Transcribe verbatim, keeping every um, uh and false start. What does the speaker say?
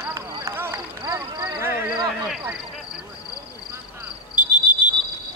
Bravo, Jovane.